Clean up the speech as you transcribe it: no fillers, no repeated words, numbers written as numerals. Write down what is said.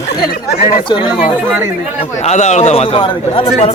അതാ അവിടുത്തെ മാറ്റം.